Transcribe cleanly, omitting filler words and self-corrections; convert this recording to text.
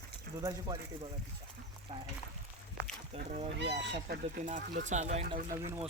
दुधाची क्वालिटी बघा तिच्या काय आहे. तर हे अशा पद्धतीनं आपलं चालू आहे नवनवीन.